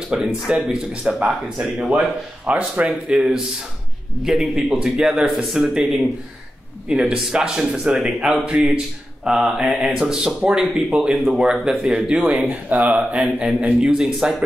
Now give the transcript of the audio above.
But instead, we took a step back and said, you know what? Our strength is getting people together, facilitating, discussion, facilitating outreach, and sort of supporting people in the work that they are doing, and using Cypress.